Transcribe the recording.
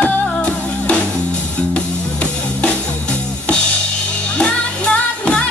Knock, knock, knock.